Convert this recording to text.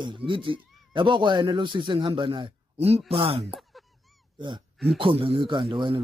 Ngithi yabo kwayena lo sisi engihamba naye umbhanqo. Yeah, ngimkhombe ngekhanda wena.